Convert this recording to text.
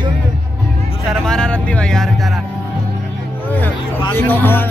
शर्माना रंदी भाई यार बेचारा।